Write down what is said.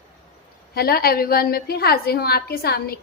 Hello everyone, मैं फिर हाजिर हूँ आपके सामने।